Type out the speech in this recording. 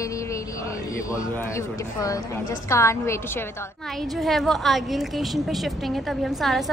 Really, really, really beautiful. I just can't wait to share with all. हमारी जो है वो आगे लोकेशन पे शिफ्टिंग है, तभी हम सारा।